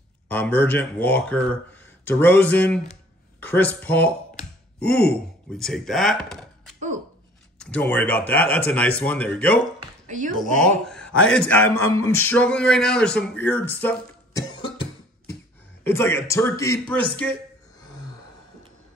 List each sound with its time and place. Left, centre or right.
0.3 s speech: centre
7.5 s speech: centre
10.0 s speech: right
10.9 s a sound: centre
11.2 s speech: centre
14.6 s cough: centre
15.8 s speech: centre